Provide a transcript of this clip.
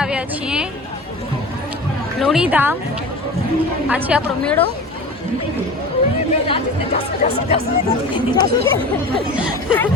આવ્યા છીએ લુણીધામ. આ છે આપણો મેળો.